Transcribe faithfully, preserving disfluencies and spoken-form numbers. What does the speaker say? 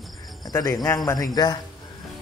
Người ta để ngang màn hình ra.